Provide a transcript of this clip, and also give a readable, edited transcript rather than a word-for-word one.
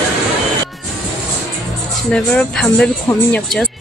Şimdi böyle pembe bir kombin yapacağız.